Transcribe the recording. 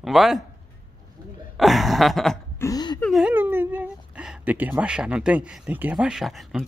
Não vai? Tem que rebaixar, não tem? Tem que rebaixar. Não.